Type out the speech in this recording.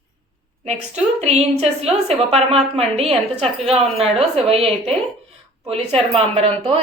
Next 3 ఇంచెస్లో శివపరమాత్మ అండి. ఎంత చక్కగా ఉన్నాడో శివయ్య అయితే పులి చర్మాంబరంతో.